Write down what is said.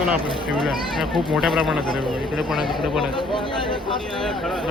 ना आपण ठेवल्या या खूप मोठ्या प्रमाणात आहे रे बघा. इकडे पण आहे, तिकडे पण आहे.